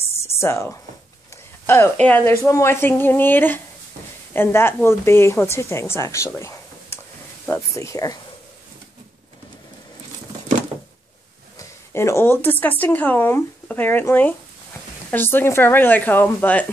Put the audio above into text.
So, oh, and there's one more thing you need, and that will be, well, two things actually. Let's see here. An old disgusting comb, apparently. I was just looking for a regular comb, but